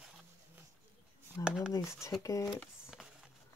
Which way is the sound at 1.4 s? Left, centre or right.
Left.